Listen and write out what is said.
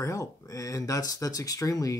Help. And that's extremely